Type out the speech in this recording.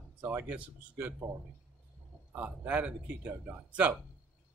So I guess it was good for me. That and the keto diet. So.